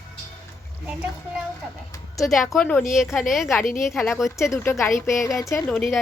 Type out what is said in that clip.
এটা খোলাও যাবে। তো দেখো ননি এখানে গাড়ি নিয়ে খেলা করছে, দুটো গাড়ি পেয়ে গেছে ননির।